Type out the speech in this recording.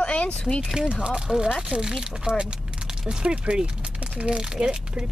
And Suicune Holo. Oh, that's a beautiful card. It's pretty pretty. That's really pretty. Get it? Pretty.